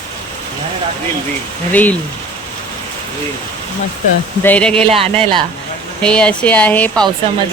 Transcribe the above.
Reel. मस्त. धैर्य गेले आणायला. हे असे आहे पावसामध्ये.